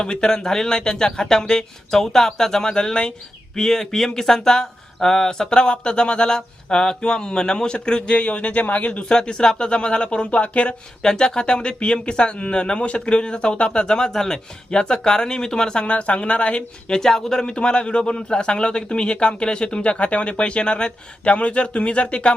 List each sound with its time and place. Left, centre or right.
0.0 s a man's voice: centre
11.0 s a man's voice: centre
15.9 s a man's voice: left
17.0 s a man's voice: centre; by 22.4 s left